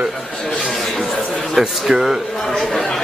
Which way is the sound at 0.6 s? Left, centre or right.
Centre.